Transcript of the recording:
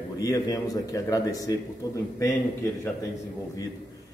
Viemos aqui agradecer por todo o empenho que ele já tem desenvolvido.